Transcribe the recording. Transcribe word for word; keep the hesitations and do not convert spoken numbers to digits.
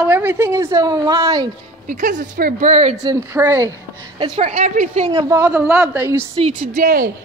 Everything is online because it's for birds and prey. It's for everything of all the love that you see today.